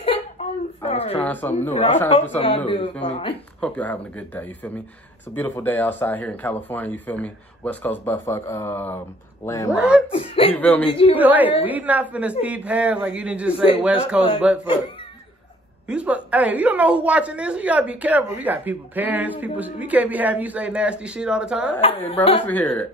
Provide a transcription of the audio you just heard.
I was trying something new. I was trying to do something new. You feel me? Hope y'all having a good day. You feel me? It's a beautiful day outside here in California. You feel me? West Coast buttfuck landmine. You feel me? Wait, we not finna speed past like you didn't just say West Coast butt fuck. You supposed, hey, you don't know who watching this. You gotta be careful. We got people, parents, people. We can't be having you say nasty shit all the time. Hey, bro, listen here.